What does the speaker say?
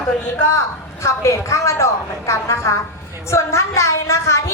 ตัวนี้ก็ขับเบสข้างละดอกเหมือนกันนะคะ ส่วนท่านใดนะคะที่